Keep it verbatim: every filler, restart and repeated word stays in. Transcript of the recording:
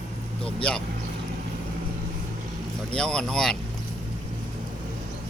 ต้มยำ ข้าวเหนียวห่อนๆ